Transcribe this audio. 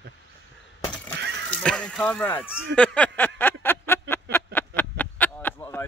Good morning, comrades. Oh, there's a lot of